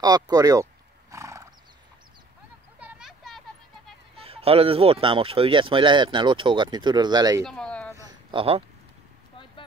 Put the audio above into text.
Akkor jó. Hallod, ez volt már most, hogy ugye ezt majd lehetne locsolgatni, tudod, az elején. Aha.